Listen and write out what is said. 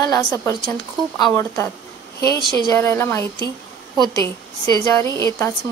मुलाला सफरचंद खूप आवडतात हे शेजाऱ्याला माहिती होते. शेजारी येताच.